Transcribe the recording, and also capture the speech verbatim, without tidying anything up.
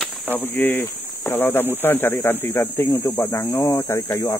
Kita pergi kalau dalam hutan cari ranting-ranting untuk buat dango, cari kayu.